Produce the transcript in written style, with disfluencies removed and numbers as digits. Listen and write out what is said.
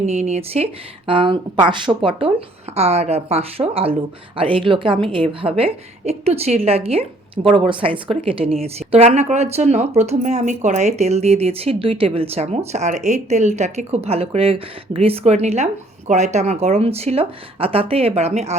নিয়ে নিয়েছি 500 পটল আর 500 আলু। আর এগুলোকে আমি এভাবে একটু চির লাগিয়ে বড় বড় সাইজ করে কেটে নিয়েছি। তো রান্না করার জন্য প্রথমে আমি কড়াইয়ে তেল দিয়ে দিয়েছি 2 টেবিল চামচ। আর এই তেলটাকে খুব ভালো করে গ্রিস করে নিলাম। কড়াইটা আমার গরম ছিল। আর তাতে এবার আমি